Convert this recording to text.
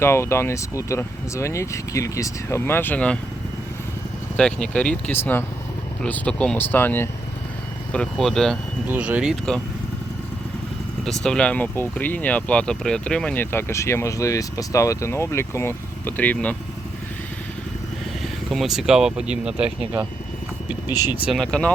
Цікаво даний скутер, дзвоніть, кількість обмежена, техніка рідкісна, плюс в такому стані приходить дуже рідко. Доставляємо по Україні, оплата при отриманні, також є можливість поставити на облік, кому потрібно. Кому цікава подібна техніка, підпишіться на канал.